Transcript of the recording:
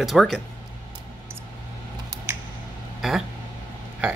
It's working. Huh? All right.